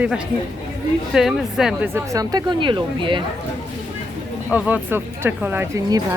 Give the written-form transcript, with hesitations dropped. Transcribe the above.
Właśnie tym zęby zepsułam. Tego nie lubię. Owoców w czekoladzie nie bardzo.